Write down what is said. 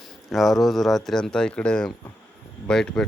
ఆ రోజు రాత్రి అంతా ఇక్కడే బయట.